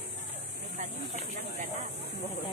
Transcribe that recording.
May tanim pa silang dala.